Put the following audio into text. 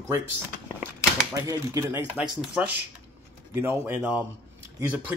Grapes. But right here, you get it nice and fresh, you know, and these are pretty.